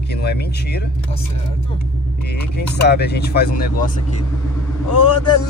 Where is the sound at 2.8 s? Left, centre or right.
Left.